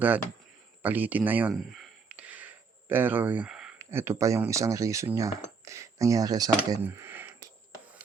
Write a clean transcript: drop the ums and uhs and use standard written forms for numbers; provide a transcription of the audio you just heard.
Agad, palitin na yon. Pero ito pa yung isang reason niya nangyari sa akin.